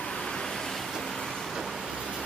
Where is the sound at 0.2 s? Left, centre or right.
Centre.